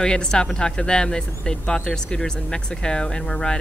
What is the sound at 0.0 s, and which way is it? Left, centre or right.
Speech, centre.